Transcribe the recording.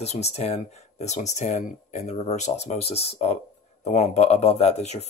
This one's 10, this one's 10, and the reverse osmosis, the one above that, that's your